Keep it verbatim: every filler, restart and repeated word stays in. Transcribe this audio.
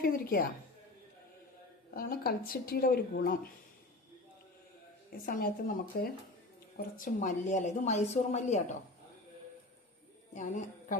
ചെയ്തിരിക്കുക. അതാണ് കൽച്ചട്ടിയുടെ ഒരു ഗുണം. ഈ സമയത്ത് നമുക്ക് കുറച്ച് മല്ലിയില, ഇത് മൈസൂർ മല്ലിയാട്ടോ. ഞാൻ.